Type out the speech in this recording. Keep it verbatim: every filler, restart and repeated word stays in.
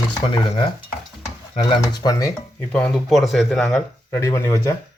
Mix பண்ணி விடுங்க. நல்லா மிக்ஸ் பண்ணி இப்போ வந்து உப்போட சேர்த்து நாங்கள் ரெடி பண்ணி வச்ச.